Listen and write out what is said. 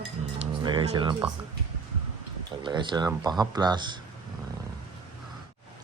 Naglagay sila ng panghaplas.